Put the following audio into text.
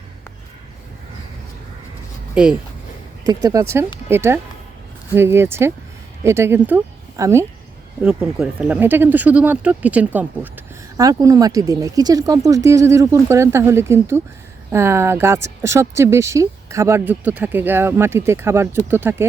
এই দেখতে পাচ্ছেন এটা হয়ে গিয়েছে। এটা কিন্তু আমি রোপণ করে ফেললাম। এটা কিন্তু শুধুমাত্র কিচেন কম্পোস্ট, আর কোনো মাটি দিয়ে নেই। কিচেন কম্পোস্ট দিয়ে যদি রোপণ করেন তাহলে কিন্তু গাছ সবচেয়ে বেশি খাবারযুক্ত থাকে, মাটিতে খাবারযুক্ত থাকে।